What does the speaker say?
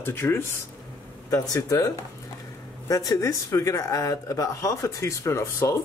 The juice, that's it there. Now to this, we're going to add about half a teaspoon of salt.